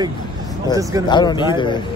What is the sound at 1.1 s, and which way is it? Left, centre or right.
Speech, centre.